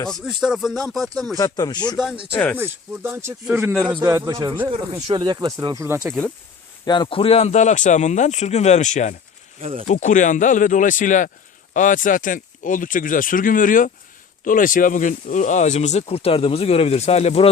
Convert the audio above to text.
Bak üst tarafından patlamış. Patlamış. Buradan çıkmış. Buradan çıkmış. Her Sürgünlerimiz gayet başarılı. tarafından fışkırmış. Bakın şöyle yaklaştıralım, şuradan çekelim. Yani kuruyan dal aksamından sürgün vermiş yani. Evet. Bu kuruyan dal ve dolayısıyla ağaç zaten oldukça güzel sürgün veriyor. Dolayısıyla bugün ağacımızı kurtardığımızı görebiliriz. Hala burada.